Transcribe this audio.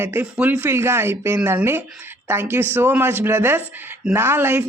అయితే ఫుల్ఫిల్గా అయిపోయిందండి. Thank you so much brothers. నా లైఫ్.